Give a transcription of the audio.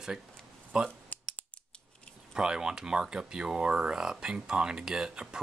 But you probably want to mark up your ping pong to get a